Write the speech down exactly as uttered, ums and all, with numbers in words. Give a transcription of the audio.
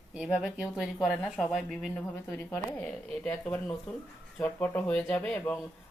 এইভাবে কেউ তৈরি করে না, সবাই বিভিন্নভাবে তৈরি করে। এটা একেবারে নতুন, ঝটপট হয়ে যাবে এবং।